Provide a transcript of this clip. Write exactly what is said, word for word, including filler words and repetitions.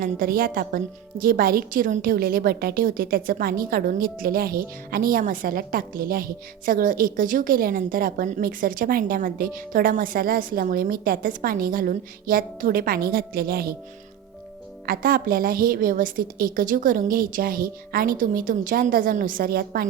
नंतर यात आपण जे बारीक चिरून ठेवलेले बटाटे होते त्याचं पाणी काढून घेतलेले आहे आणि या मसाल्यात टाकलेले आहे. सगळं एकजीव केल्यानंतर आपण मिक्सरच्या भांड्यामध्ये थोडा मसाला असल्यामुळे मी त्यातच पाणी घालून यात थोडे पाणी घातलेले आहे. आता आपल्याला हे व्यवस्थित एकजीव करून घ्यायचे आहे आणि तुम्ही तुमच्या अंदाजानुसार यात पाणी.